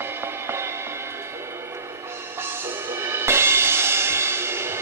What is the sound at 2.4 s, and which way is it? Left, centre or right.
Music, right.